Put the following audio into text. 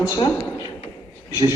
J'ai